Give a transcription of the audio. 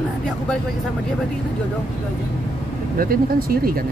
Nanti aku balik lagi sama dia, berarti itu jodoh gitu aja. Berarti ini kan siri kan ya?